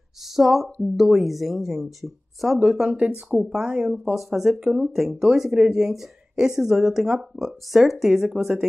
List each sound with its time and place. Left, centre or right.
0.4 s speech: centre
2.9 s speech: right
3.4 s speech: centre